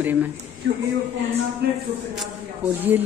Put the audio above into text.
में। क्योंकि वो फोन आपने ठुकरा दिया। और ये।